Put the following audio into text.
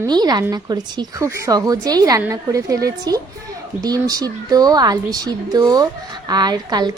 আমি রান্না করেছি, খুব সহজেই রান্না করে ফেলেছি। ডিম সিদ্ধ, আলু সিদ্ধ আর কালকে।